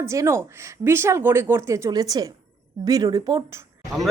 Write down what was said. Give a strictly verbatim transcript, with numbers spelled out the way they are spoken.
যেন বিশাল গড়ে গড়তে চলেছে। Bureau report. আমরা।